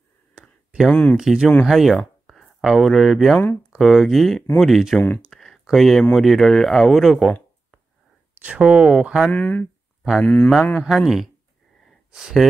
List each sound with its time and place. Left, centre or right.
0.3 s a sound: centre
0.8 s speech: left
1.1 s speech: centre
1.7 s speech: centre
4.9 s speech: left
5.3 s a sound: centre
6.1 s speech: centre
8.4 s speech: centre
9.3 s speech: left
10.8 s speech: centre